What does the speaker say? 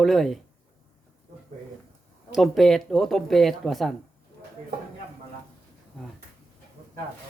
เลย ต้มเป็ด โอ้ ต้มเป็ดว่าซั่น เป็ดมันย่ำมาละ รสชาติ